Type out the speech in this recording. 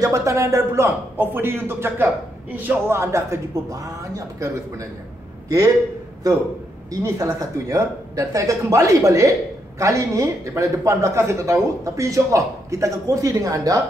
Jabatan anda ada peluang, offer diri untuk bercakap. InsyaAllah anda akan jumpa banyak perkara sebenarnya. Okay, so ini salah satunya. Dan saya akan kembali balik. Kali ini daripada depan belakang saya tak tahu, tapi insyaAllah kita akan kongsi dengan anda.